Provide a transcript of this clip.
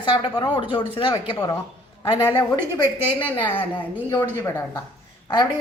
சாப்பிட போகிறோம், ஒடிச்சு ஒடிச்சு தான் வைக்க போகிறோம். அதனால் ஒடிஞ்சு போயிட்டேன்னு நீங்கள் ஒடிஞ்சு போயிட வேண்டாம். அப்படி.